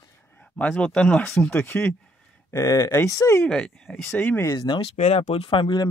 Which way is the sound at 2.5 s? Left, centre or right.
Left.